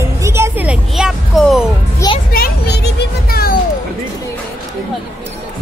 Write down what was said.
मेहंदी कैसी लगी आपको? यस फ्रेंड, मेरी भी बताओ।